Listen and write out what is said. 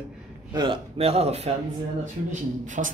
Ja, mehrere Fernseher natürlich, fast.